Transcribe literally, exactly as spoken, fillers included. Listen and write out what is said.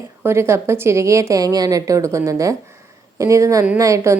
ഒരു കപ്പ് ചിരുകിയ തേങ്ങയാണ് ഇട്ട് കൊടുക്കുന്നത്. ഇനി ഇത് നന്നായിട്ടൊന്ന്